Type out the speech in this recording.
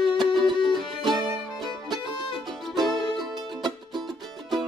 (no speech)